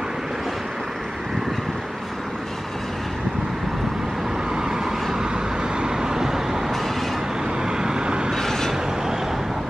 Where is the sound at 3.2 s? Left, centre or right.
Centre.